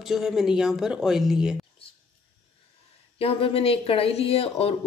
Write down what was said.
जो है मैंने यहाँ पर ऑयल ली है। यहाँ पर मैंने एक कढ़ाई ली है और।